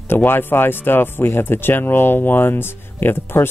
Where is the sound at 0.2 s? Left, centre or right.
Left.